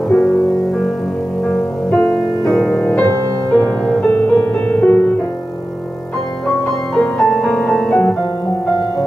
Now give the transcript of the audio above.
(no speech)